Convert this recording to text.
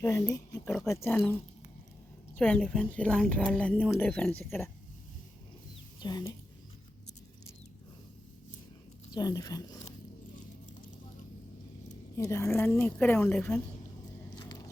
చూడండి, ఇక్కడికి వచ్చాను. చూడండి ఫ్రెండ్స్, ఇలాంటి రాళ్ళు అన్నీ ఉండేవి ఫ్రెండ్స్ ఇక్కడ. చూడండి చూడండి ఫ్రెండ్స్, ఈ రాళ్ళన్నీ ఇక్కడే ఉండేవి ఫ్రెండ్స్.